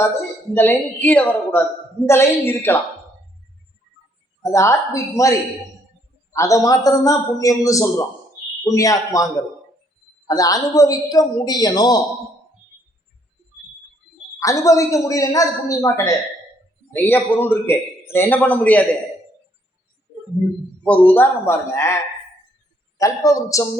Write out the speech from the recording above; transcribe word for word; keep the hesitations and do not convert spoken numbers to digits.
இந்த லைன் கீழே வரக்கூடாது, இந்த லைன் இருக்கலாம். அது ஹார்ட் பீட் மாதிரி. அதை மாத்திரம்தான் புண்ணியம்னு சொல்றோம், புண்ணியாத்மாங்கிறது. அதை அனுபவிக்க முடியணும். அனுபவிக்க முடியலன்னா அது புண்ணியமா கிடையாது. நிறைய பொருள் இருக்கு, அதை என்ன பண்ண முடியாது. இப்போ ஒரு உதாரணம் பாருங்க, கல்ப விருட்சம்.